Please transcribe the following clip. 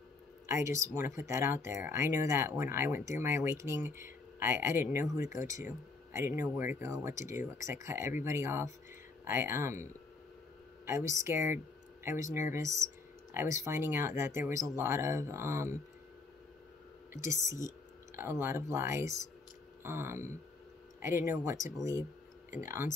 I just want to put that out there. I know that when I went through my awakening, I didn't know who to go to. I didn't know where to go, what to do, because I cut everybody off. I was scared. I was nervous. I was finding out that there was a lot of deceit, a lot of lies. I didn't know what to believe. And on